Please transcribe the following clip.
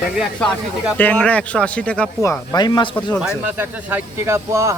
180 টাকা। ট্যাংরা 180 টাকা পোয়া। বাইম মাছ কত চলছে? মাছ 160 টাকা পোয়া।